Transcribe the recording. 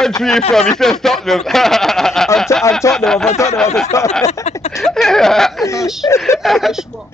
Country you from? He says Tottenham. I'm Tottenham. I'm Tottenham. I'm Tottenham. What?